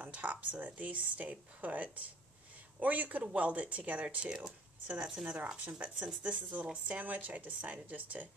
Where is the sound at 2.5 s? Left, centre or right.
Right.